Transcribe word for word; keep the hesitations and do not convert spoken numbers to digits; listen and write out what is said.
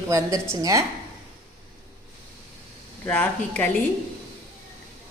வந்துருச்சுங்க ராகி களி.